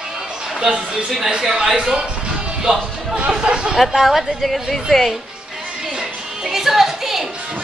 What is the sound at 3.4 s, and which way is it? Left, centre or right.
Speech, right.